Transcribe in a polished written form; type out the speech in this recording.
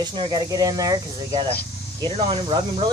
Conditioner, got to get in there because we got to get it on and rub them really.